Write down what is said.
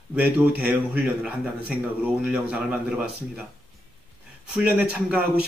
외도 대응 훈련을 한다는 생각으로 오늘 영상을 만들어 봤습니다. 훈련에 참가하고